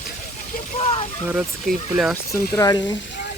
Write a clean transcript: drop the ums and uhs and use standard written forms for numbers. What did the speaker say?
Городський пляж центральний.